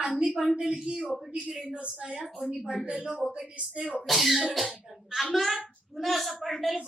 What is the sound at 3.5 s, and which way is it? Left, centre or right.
Speech, right.